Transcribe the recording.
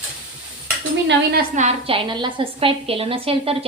तुम्ही नवीन असणार, चॅनलला सबस्क्राईब केलं नसेल तर.